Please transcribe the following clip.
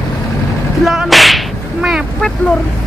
Delok, Lur, mepet, Lur.